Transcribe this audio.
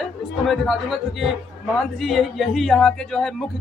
उसको मैं दिखा दूंगा, क्योंकि महंत जी यही यहाँ के जो है मुख्य।